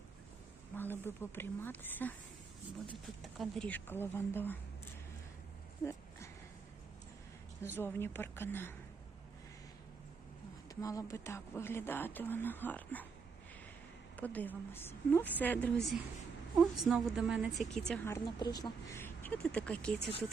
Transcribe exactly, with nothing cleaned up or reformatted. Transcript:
Мали би поприйматися. Буде тут така доріжка лавандова. Зовні паркана. От, мало би так виглядати воно гарно. Подивимося. Ну все, друзі. О, знову до мене ця кіця гарно прийшла. Що ти така кіця тут?